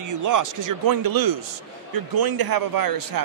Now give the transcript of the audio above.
You lost, because you're going to lose. You're going to have a virus happen.